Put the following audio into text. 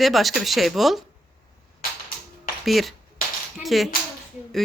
Başka bir şey bul. 1, 2,